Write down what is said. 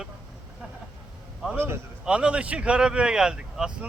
Anıl için Karabük'e geldik. Aslında